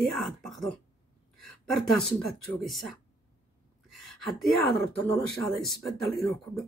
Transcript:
Aad baqdo, bartaasunbaad joogaysaa. Haddii aad rabto noloshaada isbeddel inuu ku dhaco.